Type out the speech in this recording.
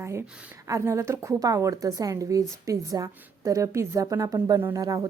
आहे. अर्णवला तर खूप आवडतं सँडविच, पिझ्झा. तर पिझ्झा पण आपण बनवणार आहोत.